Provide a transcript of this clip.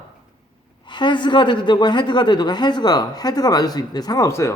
has가 돼도 되고 had가 돼도 되고 had가 맞을 수 있는데 상관없어요.